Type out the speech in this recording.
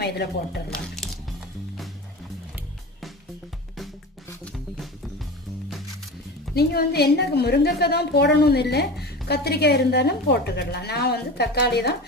இதில் போட்டுடலாம். நீங்கள் வந்து என்ன முருங்கைக்காய் தான் போடணும்னு இல்லை, கத்திரிக்காய் இருந்தாலும் போட்டுக்கிடலாம். நான் வந்து தக்காளி தான்.